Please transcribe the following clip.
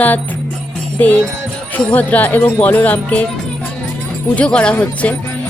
দেব, সুভদ্রা এবং বলরামকে পুজো করা হচ্ছে।